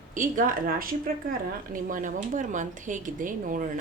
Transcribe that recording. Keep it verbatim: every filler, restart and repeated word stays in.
ಈಗ ರಾಶಿ ಪ್ರಕಾರ ನಿಮ್ಮ ನವೆಂಬರ್ ಮಂತ್ ಹೇಗಿದೆ ನೋಡೋಣ.